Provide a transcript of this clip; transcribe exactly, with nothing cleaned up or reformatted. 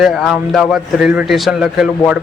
આ Ahmedabad railway station લખેલું board.